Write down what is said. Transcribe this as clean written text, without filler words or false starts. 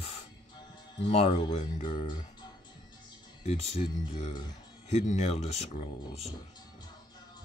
Morrowind, or it's in the Hidden Elder Scrolls.